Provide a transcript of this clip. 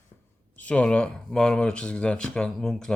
Sonra Marmara çizgiden çıkan Mumklang.